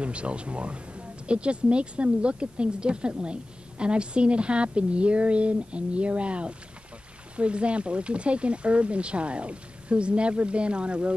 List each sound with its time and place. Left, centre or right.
0.0 s speech: right